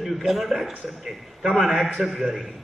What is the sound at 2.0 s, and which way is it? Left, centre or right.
Speech, centre.